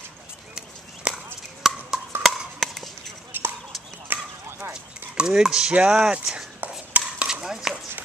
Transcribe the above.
Good shot. 9-6.